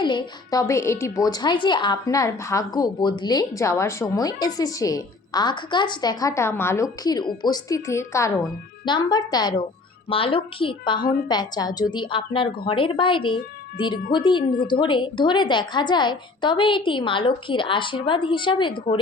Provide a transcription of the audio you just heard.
তবে এটি বোঝায় যে আপনার ভাগ্য বদলে যাওয়ার সময় এসেছে। আখ গাছ দেখাটা মা লক্ষ্মীর উপস্থিতির কারণ। নাম্বার 13, মা লক্ষ্মীর বাহন পেঁচা যদি আপনার ঘরের বাইরে দীর্ঘদিন ধরে ধরে দেখা যায়, তবে এটি মা লক্ষ্মীর আশীর্বাদ হিসাবে ধরে।